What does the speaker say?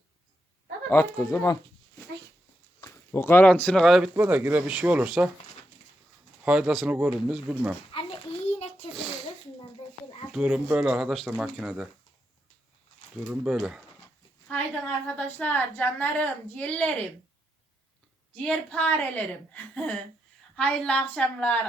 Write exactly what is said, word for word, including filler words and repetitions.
At kızım al. O garantisini kaybetme de yine bir şey olursa faydasını görür müyüz bilmem. Anne iyi inek kesiliyor şundan da şöyle at. Durum böyle arkadaşlar makinede. Durum böyle. Haydi arkadaşlar, canlarım, ciğerlerim, ciğerparelerim. Hayırlı akşamlar.